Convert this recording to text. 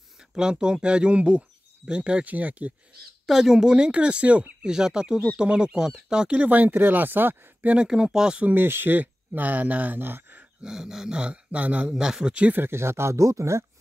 Plantou um pé de umbu, bem pertinho aqui. O pé de umbu nem cresceu e já está tudo tomando conta. Então aqui ele vai entrelaçar, pena que não posso mexer na frutífera, que já está adulto, né?